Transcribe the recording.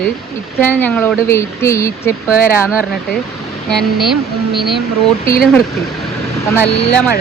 ഇച്ച ഞങ്ങളോട് വെയിറ്റ് ചെയ്യ്, ഇച്ച ഇപ്പം വരാന്ന് പറഞ്ഞിട്ട് എന്നെയും ഉമ്മീനെയും റോട്ടിയിൽ നിർത്തി. അപ്പം നല്ല മഴ.